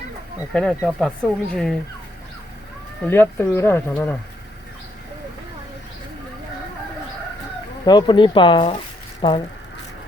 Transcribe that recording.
Cái này cho bà su mình chỉ liệt từ đó cho nó nè. แล้วพวกนี้ปลา